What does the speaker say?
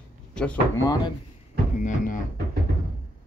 Just what we wanted. And then